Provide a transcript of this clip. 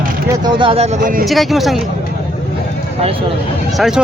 14,000 दोन्ही. याची काय किंमत सांगली? 16.5.